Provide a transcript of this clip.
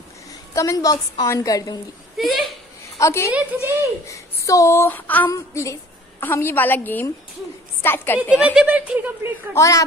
Comment box on कर दूंगी। Okay, सो हम ये वाला गेम स्टार्ट करते हैं। और आप।